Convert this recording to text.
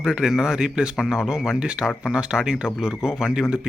Carburettor என்ன தான் replace பண்ணாலும் வண்டி ஸ்டார்ட் பண்ணால் ஸ்டார்டிங் ட்ரபிள் இருக்கும். வண்டி வந்து.